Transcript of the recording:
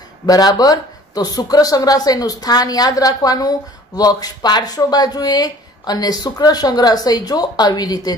બરાબર? તો શુક્ર સંગ્રાશયનું સ્થાન યાદ રાખવાનું, વક્ષ પાર્શ્વ બાજુએ અને શુક્ર સંગ્રાશય જો આવી રીતે.